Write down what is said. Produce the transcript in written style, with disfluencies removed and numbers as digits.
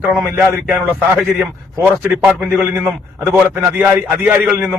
ആക്രമണം ഇല്ലാതിരിക്കാനുള്ള സാഹചര്യം ഫോറസ്റ്റ് ഡിപ്പാർട്ട്മെന്റുകളിൽ നിന്നും അതുപോലെ തന്നെ അധികാരികളിൽ നിന്നും.